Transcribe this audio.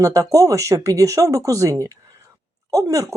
На такого, що підійшов би кузині. Обміркував.